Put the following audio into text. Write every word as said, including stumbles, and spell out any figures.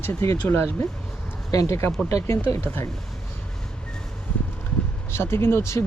নিচে থেকে চলে আসবে। প্যান্টের কাপড়টা কিন্তু এটা থাকবে, সাথে কিন্তু হচ্ছে।